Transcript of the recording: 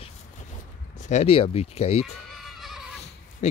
Szedi a bütykeit.